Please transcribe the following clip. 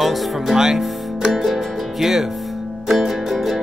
Most from life, give.